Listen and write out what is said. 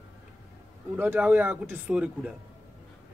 Uda kuti auya akuti sorry kuda.